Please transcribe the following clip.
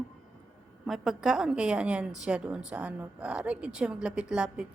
May pagkaon kaya niyan siya doon sa ano. Para gid siya maglapit-lapit.